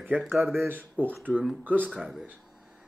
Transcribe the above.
Erkek kardeş, uhtun kız kardeş.